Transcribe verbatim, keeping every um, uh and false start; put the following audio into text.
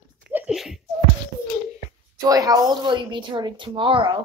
Joy, how old will you be turning tomorrow?